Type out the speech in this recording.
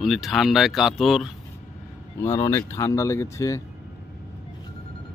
উনি ঠান্ডায় কাতর, ওনার অনেক ঠান্ডা লেগেছে।